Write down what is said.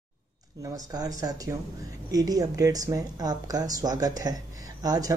नमस्कार साथियों, ED updates में आपका स्वागत है। आज हम।